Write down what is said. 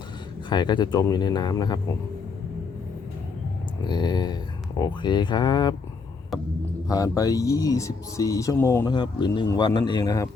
ไข่ก็จะจมอยู่ในน้ำนะครับผม นี่โอเคครับ ผ่านไป 24 ชั่วโมงนะครับ หรือ 1 วันนั่นเองนะครับ